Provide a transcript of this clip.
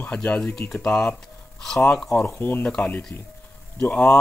हजाजी की किताब खाक और खून निकाली थी, जो।